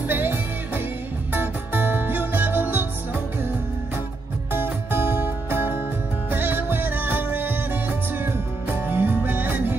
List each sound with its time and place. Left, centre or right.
0.1 s music: right
4.5 s music: right